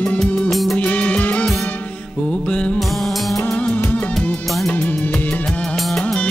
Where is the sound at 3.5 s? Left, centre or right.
Left.